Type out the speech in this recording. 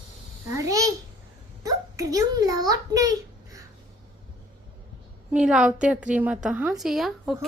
अरे, तू क्रीम लावत नाही. मी लावते क्रीम आता. हां चिया, ओके.